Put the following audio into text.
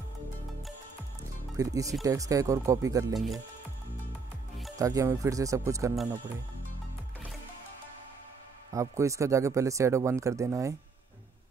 फिर इसी टेक्स्ट का एक और कॉपी कर लेंगे ताकि हमें फिर से सब कुछ करना ना पड़े। आपको इसका जाके पहले शैडो बंद कर देना है।